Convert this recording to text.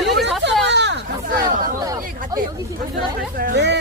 갔어요. 갔어요. 네.